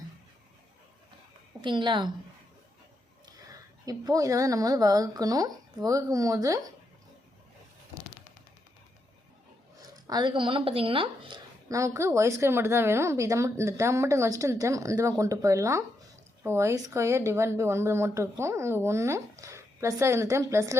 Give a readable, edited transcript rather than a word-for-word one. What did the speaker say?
ஓகேங்களா? இப்போது இதை வந்து நம்ம வந்து வகுக்கணும். வகுக்கும் போது அதுக்கு முன்னே பார்த்திங்கன்னா நமக்கு ஒய் ஸ்கொயர் மட்டும் தான் வேணும். இப்போ இதை மட்டும், இந்த டேர்ம் மட்டும் இங்கே வச்சுட்டு இந்த டேர்ம் இந்த மாதிரி கொண்டு போயிடலாம். இப்போ Y square divide by 9 மட்டும் இருக்கும். இங்கே 1 ப்ளஸ்ஸாக இந்த டேர்ம் ப்ளஸில்.